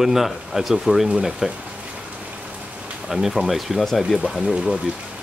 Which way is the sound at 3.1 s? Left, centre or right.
Centre.